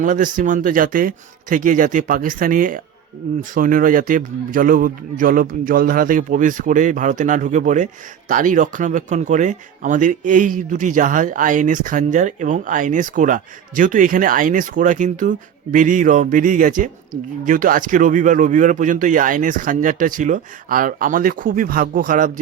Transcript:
বাংলাদেশ সীমান্ত যাতে পাকিস্তানি সৈন্যরা যাতে জলধারা থেকে প্রবেশ করে ভারতে না ঢুকে পড়ে, তারই রক্ষণাবেক্ষণ করে আমাদের এই দুটি জাহাজ আইএনএস খাঞ্জার এবং আইএনএস কোরা। যেহেতু এখানে আইএনএস কোরা কিন্তু বেরিয়ে বেরিয়ে গেছে, যেহেতু আজকে রবিবার, রবিবার পর্যন্ত এই আইএনএস খাঞ্জারটা ছিল। আর আমাদের খুবই ভাগ্য খারাপ।